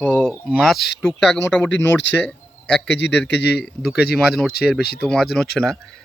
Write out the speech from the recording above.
তো মাছ টুকটাক মোটামুটি নড়ছে, 1 KG 1.5 KG 2 KG মাছ নড়ছে, এর বেশি তো মাছ নড়ছে না।